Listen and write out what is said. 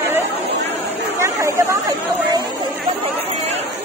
ញ៉ាំត្រីគេបងត្រីគូអីត្រីចិនត្រី